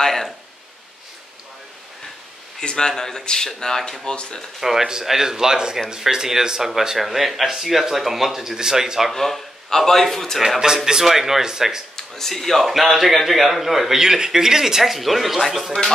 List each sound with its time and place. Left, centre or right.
0.0 s a sound: centre
2.6 s speech: centre
4.6 s speech: centre
9.1 s speech: centre
10.6 s speech: centre
11.1 s speech: centre
12.0 s a man's voice: centre